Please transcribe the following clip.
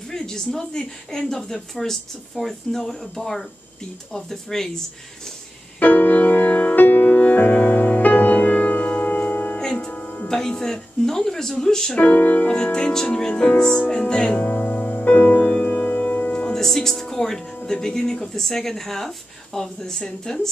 Bridge is not the end of the first fourth note bar beat of the phrase. And by the non-resolution of the tension release, and then on the sixth chord at the beginning of the second half of the sentence.